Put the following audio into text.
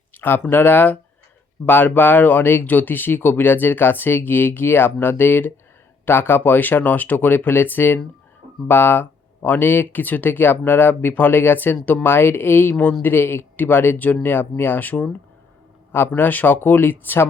আপনারা বারবার অনেক জ্যোতিষী কবিরাজের কাছে গিয়ে গিয়ে আপনাদের টাকা পয়সা নষ্ট করে ফেলেছেন বা অনেক কিছু থেকে আপনারা বিফলে গেছেন। তো মায়ের এই মন্দিরে একটিবারের জন্যে আপনি আসুন, আপনার সকল ইচ্ছা।